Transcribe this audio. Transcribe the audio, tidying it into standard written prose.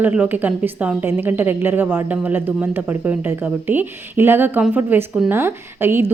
కలర్లోకి కనిపిస్తూ ఉంటాయి. ఎందుకంటే రెగ్యులర్గా వాడడం వల్ల దుమ్మంతా పడిపోయి ఉంటుంది కాబట్టి. ఇలాగా కంఫర్ట్ వేసుకున్న ఈ.